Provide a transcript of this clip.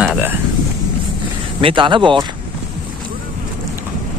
Metani bor.